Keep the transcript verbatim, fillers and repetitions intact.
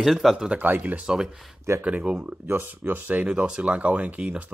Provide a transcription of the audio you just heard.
Ei se nyt välttämättä kaikille sovi, tiedätkö, niin kuin, jos, jos se ei nyt ole sillä kauhean kiinnostunut.